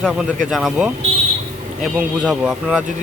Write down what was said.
আপনাদেরকে জানাবো এবং বুঝাবো। আপনারা যদি